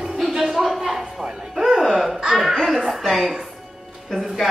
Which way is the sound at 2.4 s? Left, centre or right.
Centre.